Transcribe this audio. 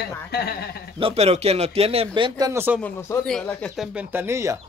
No, pero quien lo tiene en venta no somos nosotros, es la que está en ventanilla.